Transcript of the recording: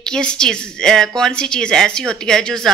कौन सी चीज़ ऐसी होती है जो।